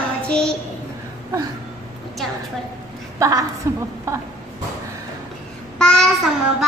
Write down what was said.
么七？讲出来。八什么八？八什么八？